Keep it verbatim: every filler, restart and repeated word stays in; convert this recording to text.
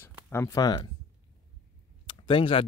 I'm fine. Things I